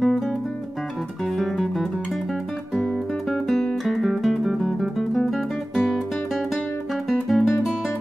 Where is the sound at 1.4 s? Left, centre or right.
Centre.